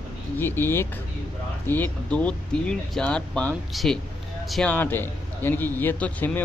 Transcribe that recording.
ये 1 1 2 3 4 5 6 6 8 है, यानी कि ये तो 6 में।